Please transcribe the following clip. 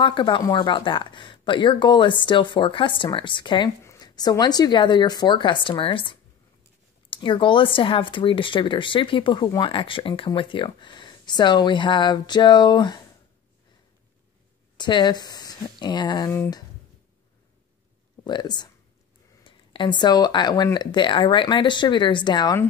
Talk about more about that. But your goal is still 4 customers, okay? So once you gather your 4 customers, your goal is to have 3 distributors, 3 people who want extra income with you. So we have Joe, Tiff, and Liz. And so I write my distributors down.